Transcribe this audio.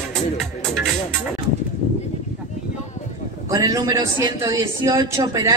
Con el número 118, Peralta.